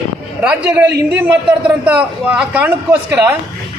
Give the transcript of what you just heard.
ರಾಜ್ಯಗಳಲ್ಲಿ ಹಿಂದಿ ಮಾತಾಡ್ತಾರಂತ ಆ ಕಾರಣಕ್ಕೋಸ್ಕರ.